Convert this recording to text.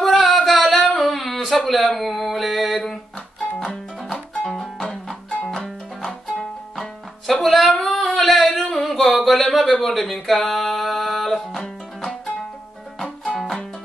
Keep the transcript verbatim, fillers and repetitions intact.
Ɓura kala mum sabu laamu leyɗum, sabu laamu leyɗum ko golle maɓɓe bonde min kaala.